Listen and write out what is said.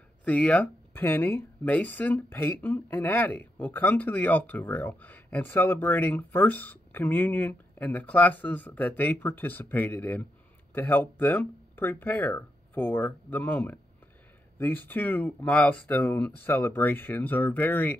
Thea, Penny, Mason, Peyton, and Addie will come to the altar rail and celebrating First Communion and the classes that they participated in to help them prepare for the moment. These two milestone celebrations are very